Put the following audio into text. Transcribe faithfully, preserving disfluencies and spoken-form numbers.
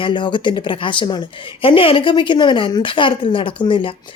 ഞാൻ ലോകത്തിന്റെ പ്രകാശമാണ്. എന്നെ അനുഗമിക്കുന്നവൻ അന്ധകാരത്തിൽ നടക്കുന്നില്ല.